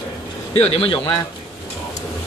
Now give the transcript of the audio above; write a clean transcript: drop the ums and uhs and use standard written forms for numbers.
呢度點樣用咧？